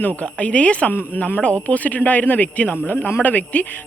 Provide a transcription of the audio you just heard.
നോക്കുക, ഇതേ നമ്മുടെ ഓപ്പോസിറ്റ് ഉണ്ടായിരുന്ന വ്യക്തി നമ്മളും നമ്മുടെ വ്യക്തി.